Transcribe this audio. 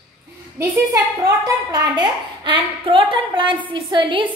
This is a croton plant, and croton plant is leaves.